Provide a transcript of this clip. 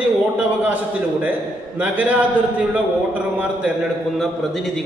വോട്ടവകാശത്തിലൂടെ നഗരാതിർത്തിയിലുള്ള വോട്ടർമാർ തെരഞ്ഞെടുക്കുന്ന പ്രതിനിധികൾ.